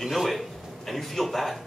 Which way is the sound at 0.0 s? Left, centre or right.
Centre.